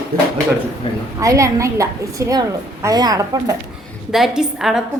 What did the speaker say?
അത് കടിച്ചു. അതിലെണ്ണ ഇല്ല, ഇച്ചിരിയേ ഉള്ളൂ. അതിന് അടപ്പുണ്ട്. That is അടപ്പ്.